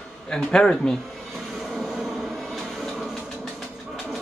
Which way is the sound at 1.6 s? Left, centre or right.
Centre.